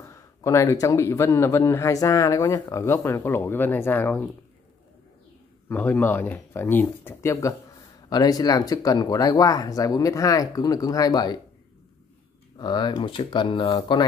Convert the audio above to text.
Con này được trang bị vân là vân hai da đấy các nhé. Ở gốc này có lỗ cái vân hai da không? Mà hơi mờ nhỉ, phải nhìn trực tiếp cơ. Ở đây sẽ làm chiếc cần của Daiwa dài 4m2, cứng là cứng 27. Đấy, một chiếc cần con này.